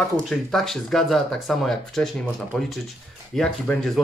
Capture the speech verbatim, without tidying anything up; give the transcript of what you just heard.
Czyli tak się zgadza, tak samo jak wcześniej można policzyć, jaki będzie złoty.